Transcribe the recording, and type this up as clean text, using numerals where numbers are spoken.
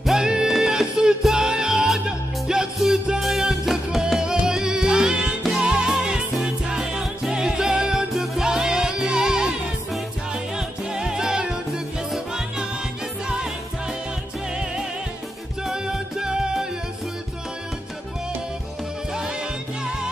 Hey, Yesu itayanje, Yesu itayanje ko. Itayanje ko. Itayanje ko. Itayanje, Yesu itayanje ko.